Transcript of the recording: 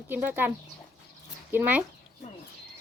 กินด้วยกัน กินไหม ไม่